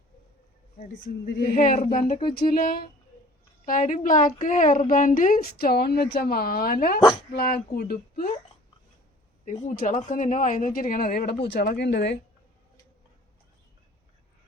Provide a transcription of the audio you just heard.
Hair band ഒക്കെ വെച്ചില്ല. Daddy black hair band, stone വെച്ച മാല, ബ്ലാക്ക് ഉടുപ്പ്. ഈ പൂച്ചകളൊക്കെ നിന്നെ വായി നോക്കിയിരിക്കണം. അതേ ഇവിടെ പൂച്ചകളൊക്കെ ഉണ്ട്. ദേ.